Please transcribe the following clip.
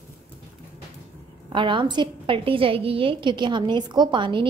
आराम से पलटी जाएगी ये, क्योंकि हमने इसको पानी नहीं।